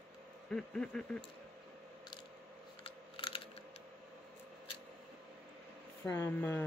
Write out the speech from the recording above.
From